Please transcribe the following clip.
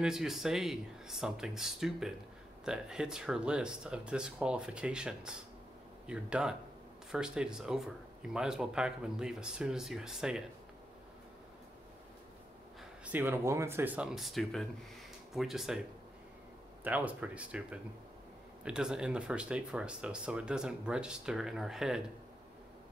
As you say something stupid that hits her list of disqualifications, you're done. The first date is over. You might as well pack up and leave as soon as you say it. See, when a woman says something stupid, we just say, that was pretty stupid. It doesn't end the first date for us, though, so it doesn't register in our head.